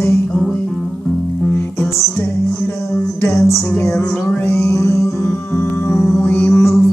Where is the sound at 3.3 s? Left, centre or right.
Left.